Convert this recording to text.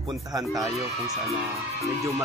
Puntahan tayo kung saan medyo.